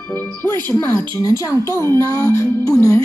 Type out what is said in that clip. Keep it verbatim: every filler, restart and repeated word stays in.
为什么只能这样动呢？不能。